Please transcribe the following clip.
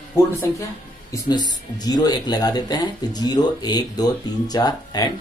पूर्ण संख्या, इसमें 0 1 लगा देते हैं तो 0 1 2 3 4 एंड।